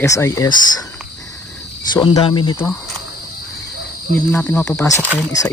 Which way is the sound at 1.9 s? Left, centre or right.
Centre.